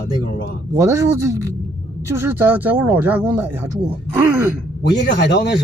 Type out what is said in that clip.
那功夫啊。我那时候就是在我老家跟我奶家住嘛。我夜市海涛那时。